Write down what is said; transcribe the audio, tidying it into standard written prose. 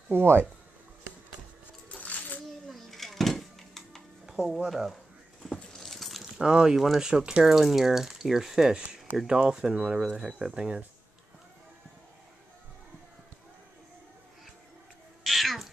What? Pull what up? Oh, you want to show Carolyn your fish, your dolphin, whatever the heck that thing is.